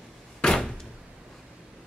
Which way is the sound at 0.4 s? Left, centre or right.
Centre.